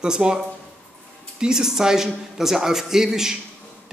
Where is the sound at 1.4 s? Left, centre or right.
Centre.